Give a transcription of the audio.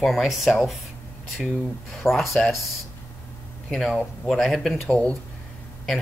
For myself to process, what I had been told and